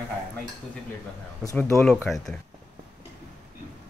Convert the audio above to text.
खाया, मैं इतनी सी प्लेट में खाया हूँ। उसमें दो लोग खाए थे।